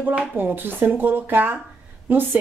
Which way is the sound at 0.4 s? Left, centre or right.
Right.